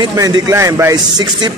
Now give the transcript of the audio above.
Commitment declined by 60.